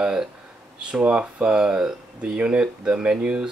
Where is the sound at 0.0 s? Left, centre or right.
Centre.